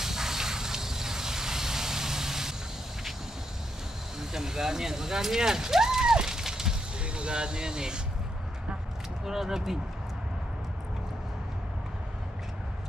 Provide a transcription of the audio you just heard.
Ano siya, magkano yan? Magkano yan? Hindi, magkano yan eh. Puro rabin.